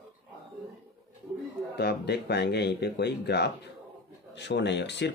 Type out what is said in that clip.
तो आप देख पाएंगे यहीं पे कोई ग्राफ शो नहीं हो, सिर्फ।